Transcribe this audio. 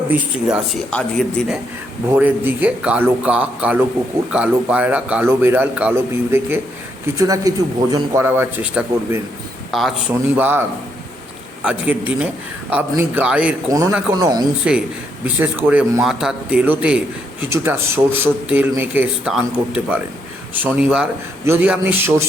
বৃশ্চিক রাশি, আজকের দিনে ভোরের দিকে কালো কাক, কালো কুকুর, কালো পায়রা, কালো বেড়াল, কালো পিঁপড়েকে কিছু না কিছু ভোজন করাবার চেষ্টা করবেন। আজ শনিবার, আজকের দিনে আপনি গায়ের কোনো না কোনো অংশে, বিশেষ করে মাথার তেলোতে কিছুটা সরষের তেল মেখে স্নান করতে পারেন। শনিবার যদি আপনি সরষে